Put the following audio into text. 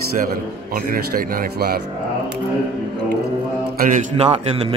7 on Interstate 95. And it's not in the